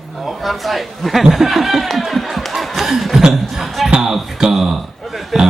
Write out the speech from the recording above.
หอมห้ามไส้ ครับก็